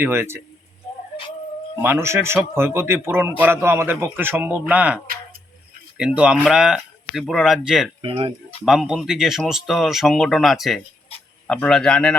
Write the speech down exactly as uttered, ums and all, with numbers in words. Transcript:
হয়েছে। মানুষের সব ক্ষয়ক্ষতি পূরণ করা তো আমাদের পক্ষে সম্ভব না, কিন্তু আমরা ত্রিপুরা রাজ্যের বামপন্থী যে সমস্ত সংগঠন আছে, আপনারা জানেন।